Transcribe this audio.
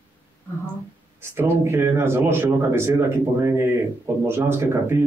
Aha. Strong je ena zelo široka beseda, ki pomeni od možganske kapi.